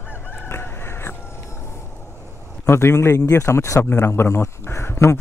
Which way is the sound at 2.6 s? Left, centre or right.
Left.